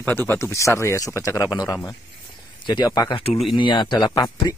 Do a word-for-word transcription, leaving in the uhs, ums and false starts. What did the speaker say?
Batu-batu besar ya, Sobat Cakra Panorama. Jadi apakah dulu ini adalah pabrik?